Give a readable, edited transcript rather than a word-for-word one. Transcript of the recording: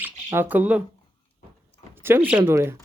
Akıllı. Gidecek misin sen de oraya?